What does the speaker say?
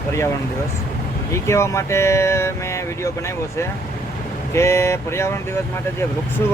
પર્યાવરણ દિવસ એ કહેવા માટે મેં વિડીયો બનાવ્યો છે કે પર્યાવરણ દિવસ માટે જે વૃક્ષો.